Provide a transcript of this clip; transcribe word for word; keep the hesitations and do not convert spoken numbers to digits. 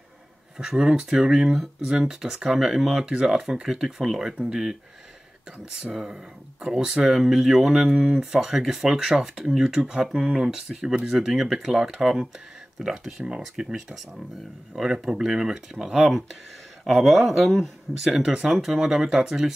Verschwörungstheorien sind. Das kam ja immer, diese Art von Kritik von Leuten, die ganz äh, große, millionenfache Gefolgschaft in YouTube hatten und sich über diese Dinge beklagt haben. Da dachte ich immer, was geht mich das an? Eure Probleme möchte ich mal haben. Aber ähm, ist ja interessant, wenn man damit tatsächlich